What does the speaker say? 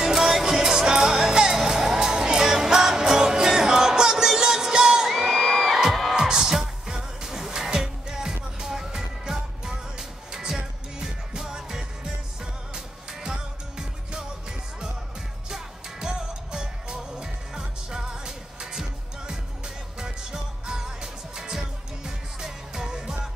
My kickstart, hey, me and my broken heart. Wembley, let's go! Shotgun, aimed at my heart and got one. Tear me apart and then some. How do we call this love? Drop, whoa, oh, oh. I try to run away, but your eyes tell me to stay. Oh, why?